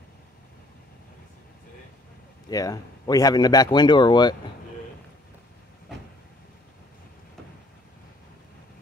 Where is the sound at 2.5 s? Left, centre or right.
Centre.